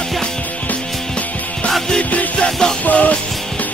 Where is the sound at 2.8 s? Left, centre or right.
Left.